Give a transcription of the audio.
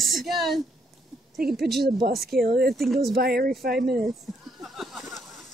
Again. Taking pictures of bus, Kayla. That thing goes by every 5 minutes.